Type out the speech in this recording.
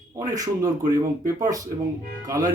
অনেক সুন্দর করে, এবং পেপারস এবং কালার।